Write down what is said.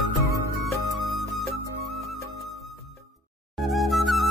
(no speech)